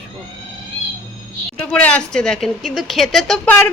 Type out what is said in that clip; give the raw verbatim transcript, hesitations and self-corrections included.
উঠে পড়ে আসছে দেখেন, কিন্তু খেতে তো পারবে।